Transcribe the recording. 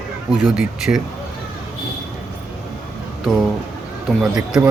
পুজো দিচ্ছে। তো তোমরা দেখতে।